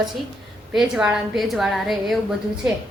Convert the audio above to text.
પછી ભેજવાળા ને ભેજવાળા રહે એવું બધું છે.